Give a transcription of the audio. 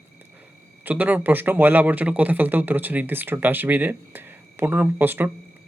14 নম্বর প্রশ্ন, ময়লা আবর্জনা কোথায় ফেলতে? উত্তর হচ্ছে নির্দিষ্ট ডাস্টবিনে। 15 নম্বর প্রশ্ন,